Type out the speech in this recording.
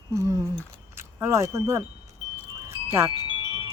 อร่อยเพื่อนๆ จาก